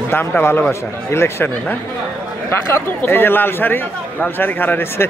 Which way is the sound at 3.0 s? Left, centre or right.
Left.